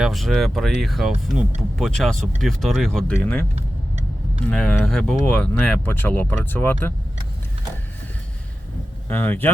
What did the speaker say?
Я вже проїхав, ну, по часу 1,5 години. ГБО не почало працювати. Я